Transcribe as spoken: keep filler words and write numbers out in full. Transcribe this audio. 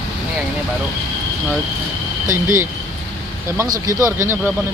Ini yang ini baru. Nah, tindik. Emang segitu harganya berapa nih?